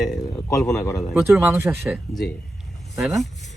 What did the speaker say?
কল্পনা করা যায় না। প্রচুর মানুষ আসে। জি। তাই না?